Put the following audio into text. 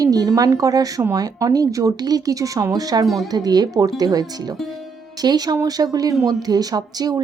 নির্মাণ করার সময় অনেক জটিল কিছু সমস্যার মধ্যে দিয়ে পড়তে হয়েছিল। সেই সমস্যাগুলির মধ্যে সবচেয়ে